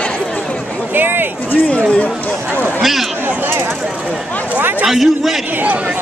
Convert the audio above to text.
Now, are you ready?